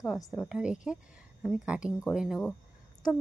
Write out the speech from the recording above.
তো অস্ত্রটা রেখে আমি কাটিং করে নেব। তো।